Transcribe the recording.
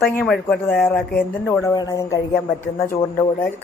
മത്തങ്ങ മെഴുക്കുവരട്ടി തയ്യാറാക്കി എന്തിന്റെ കൂടെ വേണമെങ്കിലും കഴിക്കാൻ പറ്റുന്ന, ചോറിന്റെ കൂടെ.